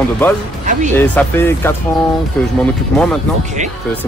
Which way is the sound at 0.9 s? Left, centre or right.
Centre.